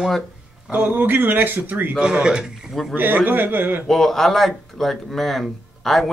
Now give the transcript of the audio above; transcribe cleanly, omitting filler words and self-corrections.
What? We'll give you an extra three. No. Yeah, go ahead. Well, I like man, I went.